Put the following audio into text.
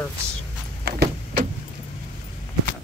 Parts.